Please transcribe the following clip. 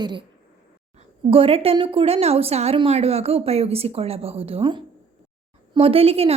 ಗೊರಟನ್ನು ಕೂಡ ನಾವು ಸಾರು ಮಾಡುವಾಗ ಉಪಯೋಗಿಸಿಕೊಳ್ಳಬಹುದು. ಮೊದಲಿಗೆ.